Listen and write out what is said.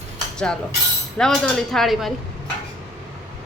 ચાલો, લાવો તો ઓલી થાળી મારી.